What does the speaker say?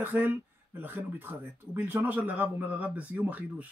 ולכן הוא מתחרט. ובלשונו של הרב, אומר הרב בסיום החידוש.